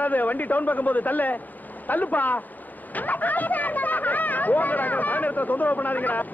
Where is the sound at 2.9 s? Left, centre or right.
Left.